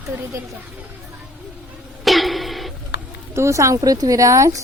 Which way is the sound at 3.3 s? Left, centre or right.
Right.